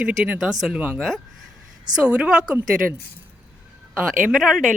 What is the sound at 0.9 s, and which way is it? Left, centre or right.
Speech, centre.